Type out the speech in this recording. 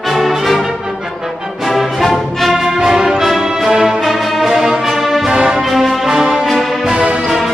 (no speech)